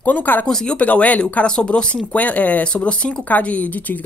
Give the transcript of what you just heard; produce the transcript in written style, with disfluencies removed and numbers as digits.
Quando o cara conseguiu pegar o hélio, o cara sobrou 50, sobrou 5K de ticket.